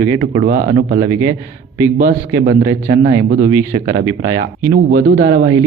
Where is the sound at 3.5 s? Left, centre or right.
Centre.